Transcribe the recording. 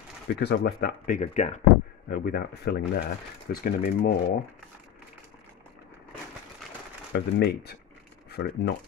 Because I've left that bigger gap without the filling there, there's going to be more of the meat for it not